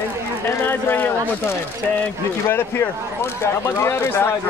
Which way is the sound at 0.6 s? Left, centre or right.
Left.